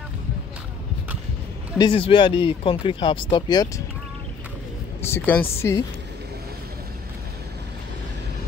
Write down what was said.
This is where the concrete have stopped yet. As you can see.